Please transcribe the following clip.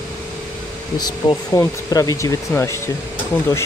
Jest po funt prawie 19. Funt